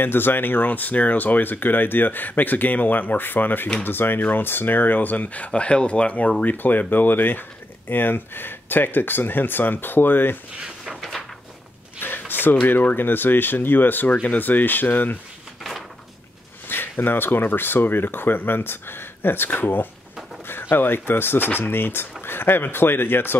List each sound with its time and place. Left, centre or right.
0.0 s speech: left
6.4 s speech: left
11.0 s a sound: centre
12.0 s a sound: left
12.6 s speech: left
16.6 s speech: left